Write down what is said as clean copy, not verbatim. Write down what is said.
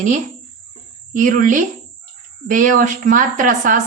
ಈರುಳ್ಳಿ ಬೇಯುವಷ್ಟು ಮಾತ್ರ. ಸಾಸ್.